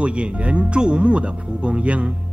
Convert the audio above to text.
引人注目的蒲公英。